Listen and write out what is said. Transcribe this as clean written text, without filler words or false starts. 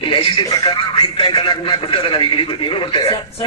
ಈ ICC ಪ್ರಕಾರ right bank Karnataka ಬಿಡ್ತದೆ, ನಾವು ಈಗಲೂ ಕೊಡ್ತೇವೆ. ಸರ್.